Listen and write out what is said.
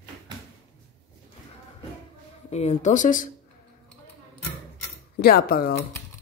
Y entonces ya apagado.